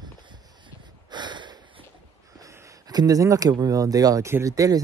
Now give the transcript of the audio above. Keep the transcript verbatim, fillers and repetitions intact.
근데 생각해보면 내가 걔를 때릴